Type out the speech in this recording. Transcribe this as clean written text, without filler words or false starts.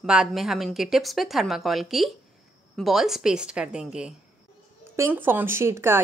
बाद में हम इनके टिप्स पे थर्माकोल की बॉल्स पेस्ट कर देंगे। Pink form sheet का